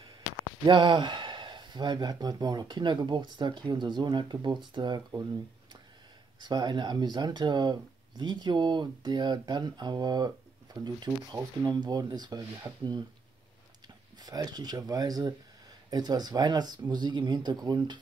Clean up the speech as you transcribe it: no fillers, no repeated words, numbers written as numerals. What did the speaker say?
Ja, weil wir hatten heute Morgen noch Kindergeburtstag hier, unser Sohn hat Geburtstag und es war ein amüsanter Video, der dann aber von YouTube rausgenommen worden ist, weil wir hatten fälschlicherweise etwas Weihnachtsmusik im Hintergrund.